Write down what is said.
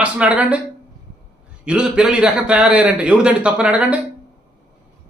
మాస్టర్ని అడగండి. ఈరోజు పిల్లలు ఈ రకం తయారయ్యారంటే ఎవరిదండి తప్పని అడగండి.